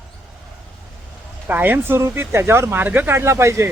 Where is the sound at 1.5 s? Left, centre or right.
Right.